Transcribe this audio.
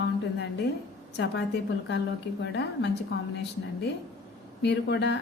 బాగుంటుందండి. చపాతీ పుల్కాల్లోకి కూడా మంచి కాంబినేషన్ అండి. మీరు కూడా.